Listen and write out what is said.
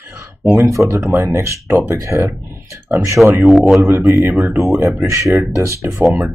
Moving further to my next topic here, I'm sure you all will be able to appreciate this deformity.